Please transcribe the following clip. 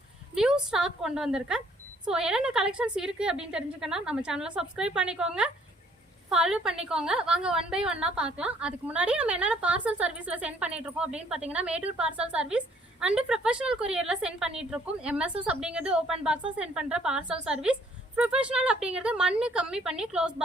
New stock கொண்டு வந்திருக்கேன். So என்னென்ன கலெக்ஷன்ஸ் இருக்குது அப்படின்னு தெரிஞ்சுக்கணும் நம்ம சேனலை சப்ஸ்கிரைப் பண்ணிக்கோங்க, ஃபாலோ பண்ணிக்கோங்க. வாங்க ஒன் பை ஒன்னாக பார்க்கலாம். அதுக்கு முன்னாடி நம்ம என்னென்ன பார்சல் சர்வீஸில் சென்ட் பண்ணிட்டு இருக்கோம் அப்படின்னு பார்த்தீங்கன்னா, Mettur parcel service and professional கொரியரில் send பண்ணிட்டு இருக்கோம். எம்எஸ்எஸ் அப்படிங்கிறது ஓப்பன் பாக்ஸாக சென்ட் பண்ணுற parcel service. Professional அப்படிங்கிறது மண்ணு கம்மி பண்ணி க்ளோஸ்.